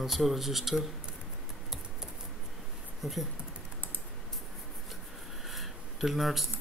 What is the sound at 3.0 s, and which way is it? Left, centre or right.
Speech, centre.